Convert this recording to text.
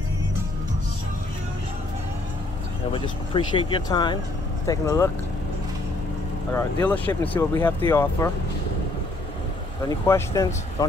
And we just appreciate your time taking a look at our dealership and see what we have to offer. Any questions, don't